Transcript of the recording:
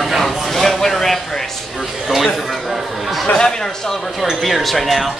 We're going to win a raft race. We're going to win a raft race. We're having our celebratory beers right now.